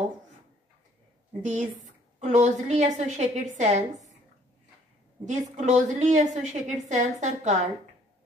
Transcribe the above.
These closely associated cells. These closely associated cells are called